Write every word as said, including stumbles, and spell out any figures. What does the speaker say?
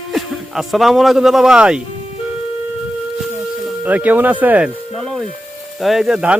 আসসালামু আলাইকুম দাদা ভাই, দাদা কেমন আছেন? ভালোই। তাই এই যে ধান।